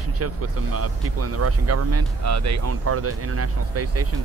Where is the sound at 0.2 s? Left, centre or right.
Right.